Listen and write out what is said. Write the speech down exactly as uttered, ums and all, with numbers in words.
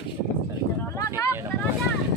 Sariwang puti niya na.